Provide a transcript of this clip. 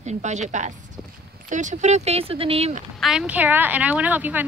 and budget best. So to put a face with the name, I'm Kara, and I want to help you find